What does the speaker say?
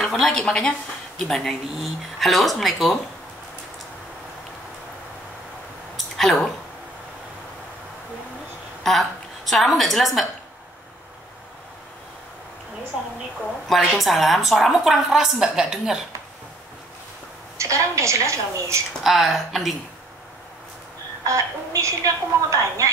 Telepon lagi, makanya gimana ini? Halo, assalamualaikum. Halo. Suaramu nggak jelas, Mbak. Halo, assalamualaikum. Waalaikumsalam. Suaramu kurang keras, Mbak, nggak denger. Sekarang udah jelas nggak, Miss? Mending. Miss, ini aku mau tanya.